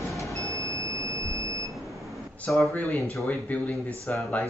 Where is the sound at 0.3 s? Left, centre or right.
Right.